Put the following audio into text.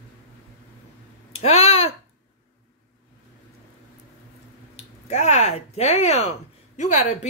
Huh? God damn. You gotta be.